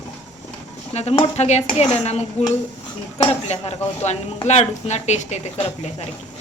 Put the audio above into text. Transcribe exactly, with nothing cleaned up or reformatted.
नाहीतर मोठा गॅस केला ना मग गुळ करपल्यासारखा होतो आणि मग लाडूच ना टेस्ट येते करपल्यासारखी.